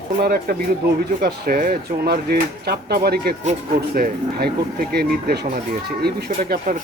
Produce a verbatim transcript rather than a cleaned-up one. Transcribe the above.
ওনার একটা বিরুদ্ধে অভিযোগ আসছে যে ওনার যে চারটা বাড়িকে ক্রোক করছে, হাইকোর্ট থেকে নির্দেশনা দিয়েছে, এই বিষয়টাকে আপনার?